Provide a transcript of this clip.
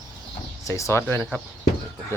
ใส่ซอสด้วยนะครับผมจะ